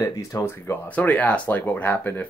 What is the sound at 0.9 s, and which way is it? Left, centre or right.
Speech, centre.